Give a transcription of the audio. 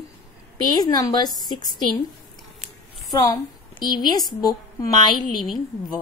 Page number 16 from EVS book My Living World.